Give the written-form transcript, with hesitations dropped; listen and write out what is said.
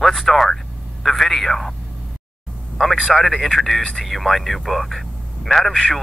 Let's start the video. I'm excited to introduce to you my new book, Madame Shuliy